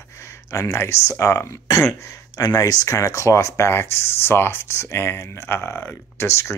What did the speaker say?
A nice kind of cloth-backed, soft, and discreet.